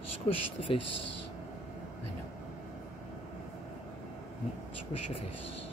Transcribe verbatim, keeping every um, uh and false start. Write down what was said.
Squish the face. I know. Squish your face.